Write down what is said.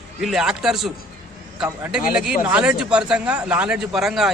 వీళ్ళు యాక్టర్స్ అంటే వీళ్ళకి నాలెడ్జ్ పరంగా.